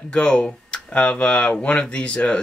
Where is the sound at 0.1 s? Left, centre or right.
Left.